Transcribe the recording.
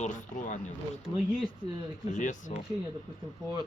Дорстрой, а нет, Вот. Но есть какие-то Лесу. ограничения, допустим, по